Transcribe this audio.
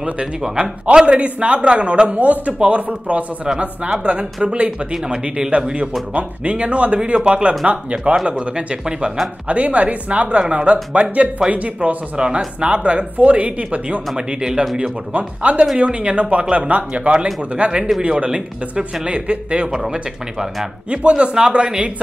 தெரிஞ்சுக்குவாங்க. Already ஸ்னாப்டிராகனோட most powerful ப்ராசஸரான Snapdragon 888 பத்தி நம்ம டீடைல்டா வீடியோ போட்டிருக்கோம். நீங்க இன்னும் அந்த வீடியோ பார்க்கல அப்படின்னா இங்க கார்டுல கொடுத்துருக்கேன், செக் பண்ணி பாருங்க. அதே மாதிரி ஸ்னாப்டிராகனோட பட்ஜெட் 5G ப்ராசஸரான ஸ்னாப்டிராகன் 480 பத்தியும் நம்ம டீடைல்டா வீடியோ போட்டிருக்கோம். அந்த வீடியோ நீங்க இன்னும் பார்க்கல அப்படின்னா இங்க கார்டுலையும் கொடுத்துருக்கேன். ரெண்டு வீடியோட லிங்க் டிஸ்கிரிப்ஷன்ல இருக்கு, தேவைப்படுறவங்க செக் பண்ணி பாருங்க. இப்போ இந்த ஸ்னாப்டிராகன் 8